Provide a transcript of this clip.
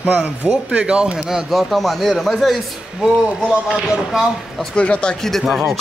Mano, vou pegar o Renan de uma tal maneira, mas é isso. Vou lavar agora o carro, as coisas já tá aqui, detergente.